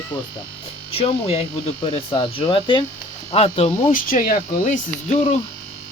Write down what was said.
Хоста. Чому я їх буду пересаджувати? А тому, що я колись з дуру.